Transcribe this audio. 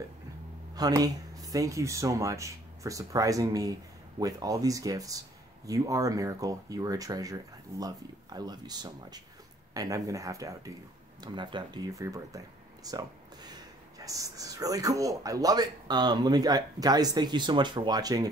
Honey, thank you so much for surprising me with all these gifts. You are a miracle. You are a treasure. And I love you. I love you so much. And I'm going to have to outdo you. I'm going to have to outdo you for your birthday. So, yes, this is really cool. I love it. Guys, thank you so much for watching.